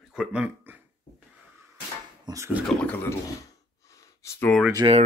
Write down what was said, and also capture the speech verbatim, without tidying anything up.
Equipment. Oscar's got like a little storage area.